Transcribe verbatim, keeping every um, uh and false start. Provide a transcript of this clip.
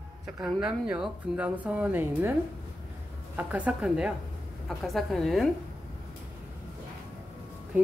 자, 강남역 분당선에 있는 아카사카인데요. 아카사카는.